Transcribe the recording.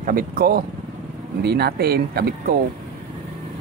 Kabit ko. Hindi natin, kabit ko.